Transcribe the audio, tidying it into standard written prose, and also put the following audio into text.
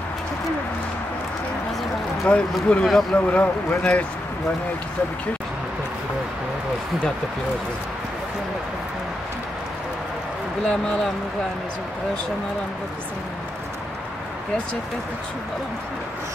Kay bugün ura bla ura wena kitabı keş. Gula mala min anneciğim, rewşa mala min kısım. Gerçekten şu balam.